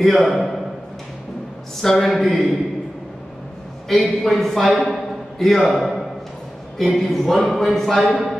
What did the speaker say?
Here 78.5, here 81.5.